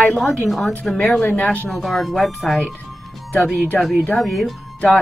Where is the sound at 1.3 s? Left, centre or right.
Left.